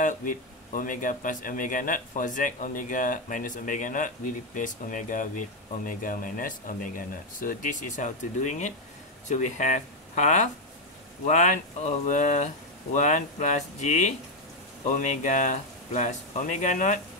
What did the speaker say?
With omega plus omega naught. For z omega minus omega naught, we replace omega with omega minus omega naught. So this is how to doing it. So we have half 1 over 1 plus j omega plus omega naught.